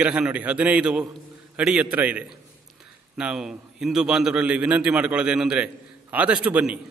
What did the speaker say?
ವಿಗ್ರಹ ನೋಡಿ, 15 ಅಡಿ ಎತ್ತರ ಇದೆ. ನಾವು ಹಿಂದೂ ಬಾಂಧವರಲ್ಲಿ ವಿನಂತಿ ಮಾಡ್ಕೊಳ್ಳೋದೇನೆಂದರೆ ಆದಷ್ಟು ಬನ್ನಿ.